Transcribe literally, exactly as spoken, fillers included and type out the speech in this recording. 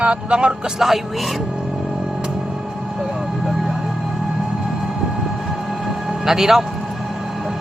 Tulang harus kasla highway yun. Nati daw.